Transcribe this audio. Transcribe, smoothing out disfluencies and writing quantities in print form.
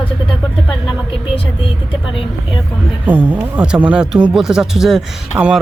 সহযোগিতা করতে পারেন, আমাকে বিয়ে শাদী দিতে পারেন এরকম দেখে। ও আচ্ছা, মানে তুমি বলতে চাচ্ছ যে আমার।